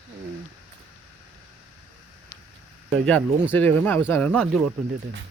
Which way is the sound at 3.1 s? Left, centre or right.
Centre.